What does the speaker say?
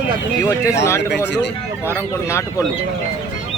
ఇవి వచ్చేసి నాటుకోళ్ళు, ఫారం కోళ్ళు, నాటుకోళ్ళు.